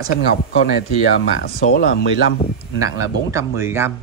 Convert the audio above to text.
Xanh ngọc, con này thì mã số là 15, nặng là 410g.